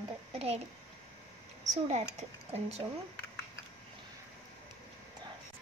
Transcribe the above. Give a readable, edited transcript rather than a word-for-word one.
Ready. சூடாக இருக்குது கொஞ்சம்.